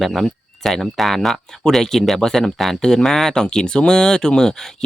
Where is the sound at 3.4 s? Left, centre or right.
Centre.